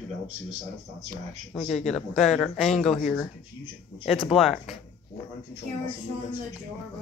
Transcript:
Develop suicidal thoughts or actions. Let me get a better angle here. It's black. Or uncontrolled muscle movements, which may be.